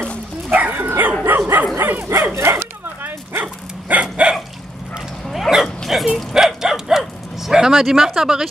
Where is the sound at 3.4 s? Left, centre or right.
Right.